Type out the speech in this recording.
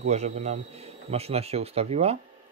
Igłę, żeby nam maszyna się ustawiła.